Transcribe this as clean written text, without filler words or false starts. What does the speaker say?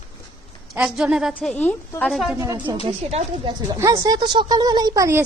একজনের আছে ইট, আরেকজনের আছে। সেটাও তো গেছে। হ্যাঁ, সে তো সকালবেলাই পালিয়ে।